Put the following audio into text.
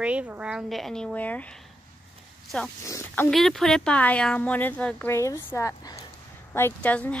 Grave around it anywhere. So I'm gonna put it by one of the graves that like doesn't.